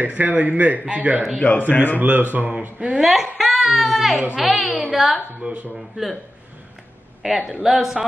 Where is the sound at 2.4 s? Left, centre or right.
Right.